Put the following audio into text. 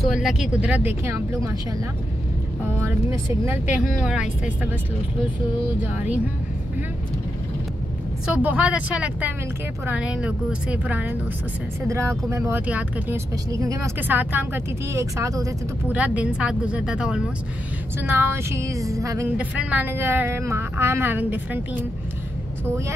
तो अल्लाह की कुदरत देखें आप लोग माशाल्लाह। और अभी मैं सिग्नल पे हूँ और आहिस्ता आहिस्ता बस slow slow slow जा रही हूँ। सो बहुत अच्छा लगता है मिलके पुराने लोगों से, पुराने दोस्तों से। सिदरा को मैं बहुत याद करती हूँ स्पेशली, क्योंकि मैं उसके साथ काम करती थी, एक साथ होते थे तो पूरा दिन साथ गुजरता था almost. So now she is having different manager, I am having different team. So.